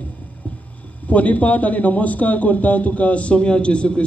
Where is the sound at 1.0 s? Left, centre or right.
Left.